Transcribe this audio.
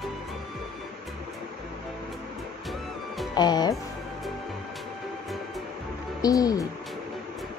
F, E.